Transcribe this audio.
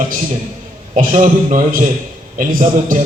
ছিলেন। অস্বাভাবিক নয় যে এলিজাবেথ।